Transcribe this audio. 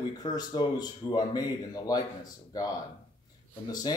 We curse those who are made in the likeness of God. From the same